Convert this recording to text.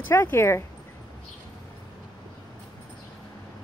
Truck here.